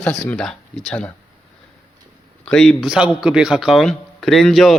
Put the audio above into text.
탔습니다. 이 차는 거의 무사고급에 가까운 그랜저.